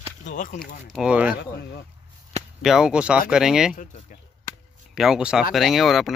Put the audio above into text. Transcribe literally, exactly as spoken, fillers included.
और प्याऊ को साफ करेंगे, प्याऊ को साफ करेंगे और अपना।